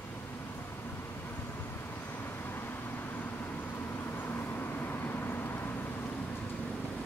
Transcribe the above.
(no speech)